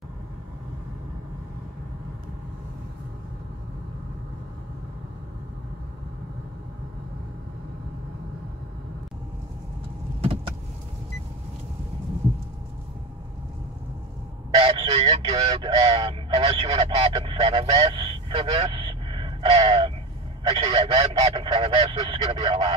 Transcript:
Officer, you're good. Unless you want to pop in front of us for this. Actually, yeah, go ahead and pop in front of us. This is going to be our last.